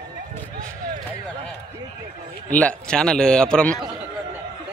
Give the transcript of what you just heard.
இல்லை சேனலு அப்புறம்.